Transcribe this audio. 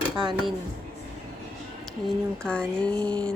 Kanin. Ayan yung kanin.